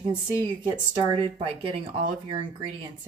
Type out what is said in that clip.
You can see you get started by getting all of your ingredients.